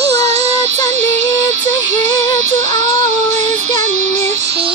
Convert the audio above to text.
Words I need to hear to always get me through.